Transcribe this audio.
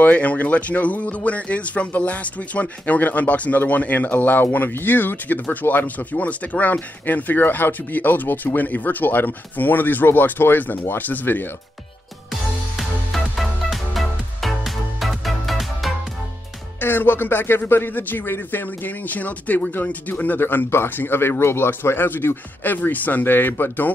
And we're going to let you know who the winner is from the last week's one, and we're going to unbox another one and allow one of you to get the virtual item. So if you want to stick around and figure out how to be eligible to win a virtual item from one of these Roblox toys, then watch this video. And welcome back, everybody, to the G-Rated Family Gaming Channel. Today we're going to do another unboxing of a Roblox toy, as we do every Sunday. But don't